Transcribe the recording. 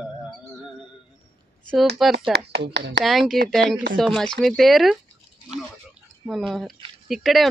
Super sir, thank you, thank you so much. మీ పేరు? మనోహర్. ఇక్కడే.